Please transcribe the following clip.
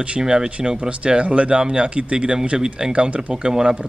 Točím, já většinou prostě hledám nějaký ty, kde může být encounter Pokémona.